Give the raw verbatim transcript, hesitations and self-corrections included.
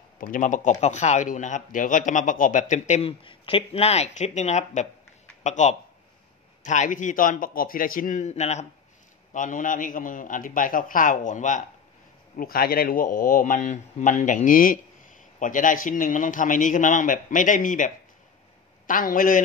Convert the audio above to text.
ผมจะมาประกอบคร่าวๆให้ดูนะครับ เดี๋ยวก็จะมาประกอบแบบเต็มๆคลิปหน้าอีกคลิปนึงนะครับ แบบประกอบ ถ่ายวิธีตอนประกอบทีละชิ้นนะครับ ตอนนู้นนะครับนี่ก็มืออธิบายคร่าวๆก่อนว่า ลูกค้าจะได้รู้ว่าโอ้มันมันอย่างนี้ กว่าจะได้ชิ้นหนึ่งมันต้องทำไอ้นี้ขึ้นมาบ้างแบบ ไม่ได้มีแบบ ตั้งไว้เลย